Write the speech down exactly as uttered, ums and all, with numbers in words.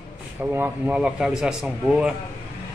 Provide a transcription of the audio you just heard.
Uma, uma localização boa.